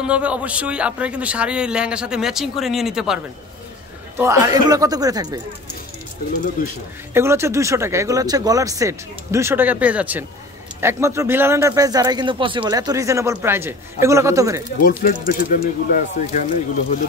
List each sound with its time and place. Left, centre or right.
0.0 s a man's voice: centre
4.2 s speech: centre
7.2 s speech: centre
14.8 s speech: left